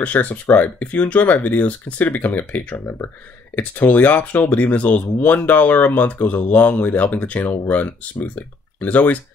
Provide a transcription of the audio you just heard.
Share, subscribe. If you enjoy my videos, consider becoming a Patreon member. It's totally optional, but even as little as $1 a month goes a long way to helping the channel run smoothly. And as always,